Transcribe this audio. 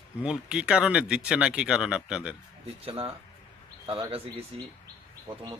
মূল কি কারণে দিচ্ছে না, কি কারণে আপনাদের? দিচ্ছে না, তার কাছে গেছি প্রথমত।